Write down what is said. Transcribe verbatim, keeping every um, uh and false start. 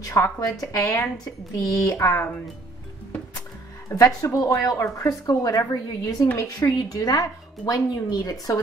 Chocolate and the um, vegetable oil or Crisco, whatever you're using, make sure you do that when you need it. So.